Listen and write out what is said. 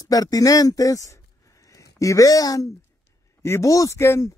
Pertinentes y vean y busquen.